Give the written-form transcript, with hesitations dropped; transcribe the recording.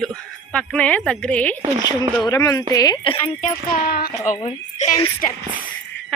పక్కనే దగ్గరే, కొంచెం దూరం అంతే. అంటే ఒక 10 స్టెప్స్.